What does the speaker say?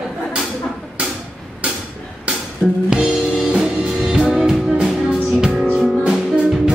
너는 불같이.